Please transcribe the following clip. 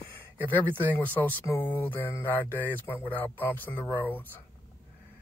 If everything was so smooth and our days went without bumps in the roads.